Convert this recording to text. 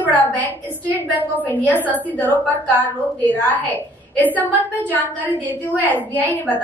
बड़ा bank State Bank of India सस्ती दरों पर कार लोन दे रहा है। इस संबंध में जानकारी देते हुए एसबीआई ने बताया।